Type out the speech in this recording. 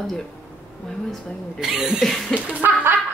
Dude, why am I spelling your dude?